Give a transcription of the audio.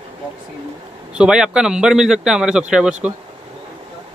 सो भाई, आपका नंबर मिल सकता है हमारे सब्सक्राइबर्स को?